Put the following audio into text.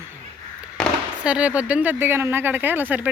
సరే, రేపు పొద్దున్న తెద్దిగానే ఉన్నా కాడికే అలా సరిపె.